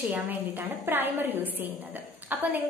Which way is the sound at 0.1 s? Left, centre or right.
Right.